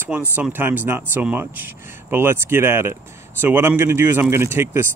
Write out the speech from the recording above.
Ones sometimes not so much, but let's get at it. So what I'm going to do is I'm going to take this